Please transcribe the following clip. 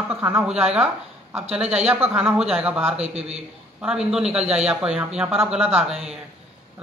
आपका खाना हो जाएगा, आप चले जाइए, आपका खाना हो जाएगा बाहर कहीं पर भी। और आप इंदौर निकल जाइए, आपका यहाँ पर आप गलत आ गए हैं।